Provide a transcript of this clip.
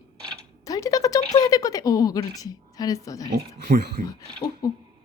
달리다가 점프해야 될 것 같아. 오, 그렇지. 잘했어, 잘했어. 어? 뭐야? 오, 오.